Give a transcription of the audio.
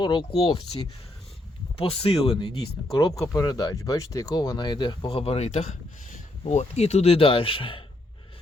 Сороковці. Посилений, дійсно, коробка передач. Бачите, якого вона йде по габаритах. От, і туди далі.